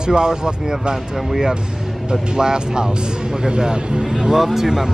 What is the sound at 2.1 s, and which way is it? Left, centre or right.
Speech, right.